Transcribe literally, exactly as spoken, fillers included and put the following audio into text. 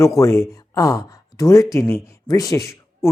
લોકોએ આ ધૂળેટીની વિશેષ.